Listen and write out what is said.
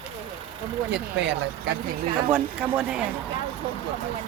ขบวน 78 แหละ การแข่งเรือ ขบวนแห่ วันที่ 9 ชมขบวน